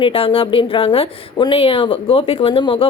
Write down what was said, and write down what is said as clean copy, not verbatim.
பண்ணிட்டாங்க அப்படின்றாங்க. உன்னை கோபிக்கு வந்து முகம்.